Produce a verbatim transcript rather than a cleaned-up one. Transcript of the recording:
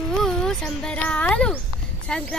సంబరాలు. సంక్రాంతి.